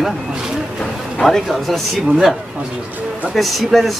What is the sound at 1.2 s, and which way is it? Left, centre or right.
Speech, centre.